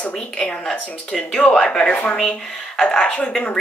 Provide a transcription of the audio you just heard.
A week, and that seems to do a lot better for me. I've actually been